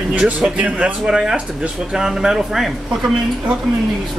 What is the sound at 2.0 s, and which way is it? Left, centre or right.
Speech, centre.